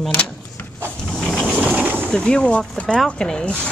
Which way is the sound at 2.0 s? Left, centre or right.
Centre.